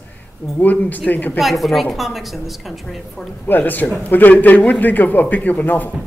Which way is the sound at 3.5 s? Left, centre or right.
Left.